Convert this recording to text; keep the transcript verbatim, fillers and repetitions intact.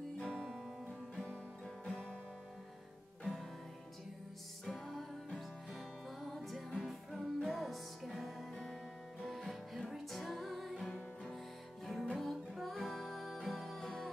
You. Why do stars fall down from the sky every time you walk by?